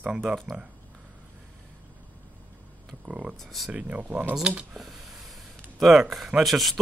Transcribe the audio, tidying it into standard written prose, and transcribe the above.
Стандартная. Такой вот среднего плана зуб. Так, значит, что